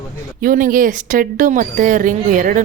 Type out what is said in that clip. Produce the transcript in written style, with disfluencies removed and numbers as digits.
ಇವನಿಗೆ ಸ್ಟಡ್ಡು ಮತ್ತು ರಿಂಗು ಎರಡು.